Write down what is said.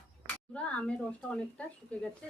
আমের রসটা অনেকটা শুকে গেছে।